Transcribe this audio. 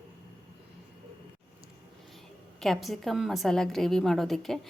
Capsicum masala gravy ಮಾಡೋದಕ್ಕೆ.